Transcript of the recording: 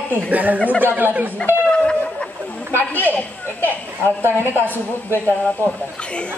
ನನ್ನ ಊರ್ದಾಗ್ಲ ಕಟ್ಲಿ ಎಟ್ಟೆ. ಅರ್ಥನೇ ಕಾಸು ಬೂತ್ ಬೇಟಲ್ಲ ತೋಟ.